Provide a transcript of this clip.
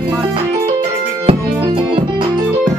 My baby girl won't.